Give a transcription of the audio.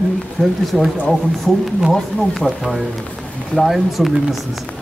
Könnte ich euch auch einen Funken Hoffnung verteilen, einen kleinen zumindest.